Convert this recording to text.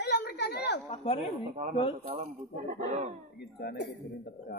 Kalem, kalem, pucuk bolong. Iki jane kudu tegang.